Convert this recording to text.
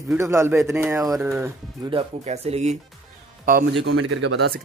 Video फिलहाल भाई इतने हैं, और वीडियो आपको कैसे लगी आप मुझे कमेंट करके बता सकते।